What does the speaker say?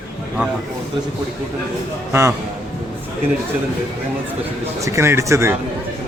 പോത്തിറച്ചി പൊടിക്കൂട്ടുണ്ട്. Chicken ഇടിച്ചതുണ്ട്. അത് നമ്മളെ special dish. Chicken ഇടിച്ചത്.